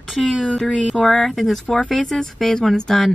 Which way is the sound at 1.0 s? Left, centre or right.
Centre.